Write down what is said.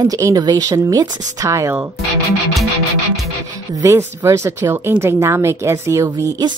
And innovation meets style. This versatile and dynamic SUV is